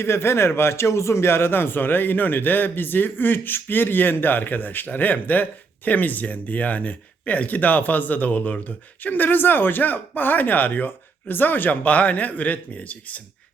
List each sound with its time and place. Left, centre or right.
0.0 s speech: left